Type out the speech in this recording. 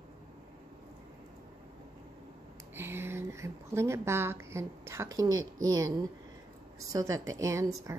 And I'm pulling it back and tucking it in so that the ends are